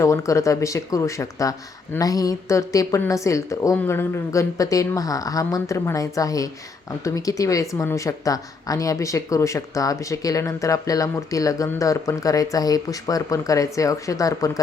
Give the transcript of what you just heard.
श्रवण करत अभिषेक करू शकता. नाही तर ते पण नसेल तर ओम गणपते नमः हा मंत्र म्हणायचा आहे. तुम्ही किती वेळेस म्हणू शकता आणि अभिषेक करू शकता. अभिषेक केल्यानंतर आपल्याला मूर्तीला गंध अर्पण करायचं आहे, पुष्प अर्पण करायचं आहे, अक्षता अर्पण.